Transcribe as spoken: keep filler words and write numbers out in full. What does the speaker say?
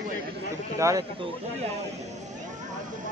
तुम खिला रहे थे तो।